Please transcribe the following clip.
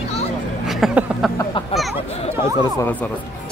알았어, 알았어, 알았어, 알았어.